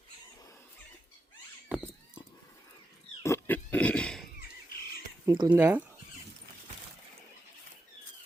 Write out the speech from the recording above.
ఇంకుందా?